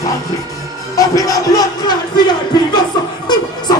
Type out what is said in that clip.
Up in a blood clot VIP, go so, boom, so.